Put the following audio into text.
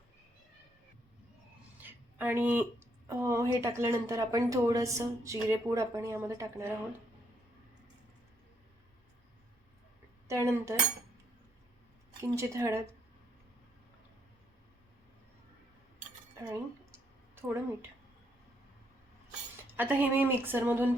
आणि हे टाकल्यानंतर आपण थोडंसं जिरेपूड आपण यामध्ये टाकणार आहोत. त्यानंतर किंचित हळद आणि थोडं मीठ. आता हे मी मिक्सरमधून